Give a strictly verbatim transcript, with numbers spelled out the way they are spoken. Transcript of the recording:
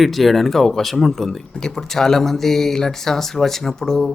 Treat చేయడానికి అవకాశం ఉంటుంది. అంటే ఇప్పుడు చాలామంది ఇలాంటి సమస్యలు వచ్చినప్పుడు.